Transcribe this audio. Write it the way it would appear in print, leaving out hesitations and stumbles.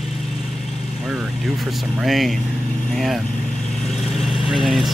We were due for some rain. Man, really needs